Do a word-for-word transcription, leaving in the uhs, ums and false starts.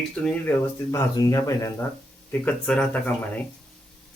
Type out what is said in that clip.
तुम्ही व्यवस्थित भाजून घ्या पहिल्यांदा, ते कच्चं राहता कामा नये.